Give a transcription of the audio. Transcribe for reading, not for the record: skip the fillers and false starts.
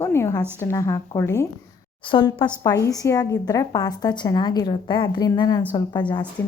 ನೀವು ಅಷ್ಟನ್ನು ಹಾಕ್ಕೊಳ್ಳಿ. ಸ್ವಲ್ಪ ಸ್ಪೈಸಿಯಾಗಿದ್ದರೆ ಪಾಸ್ತಾ ಚೆನ್ನಾಗಿರುತ್ತೆ, ಅದರಿಂದ ನಾನು ಸ್ವಲ್ಪ ಜಾಸ್ತಿ.